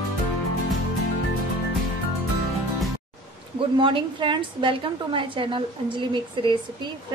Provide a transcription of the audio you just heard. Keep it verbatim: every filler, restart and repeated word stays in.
Good morning friends, welcome to my channel Anjali mix recipe.